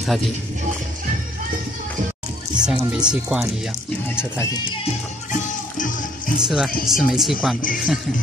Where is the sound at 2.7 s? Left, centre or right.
Centre.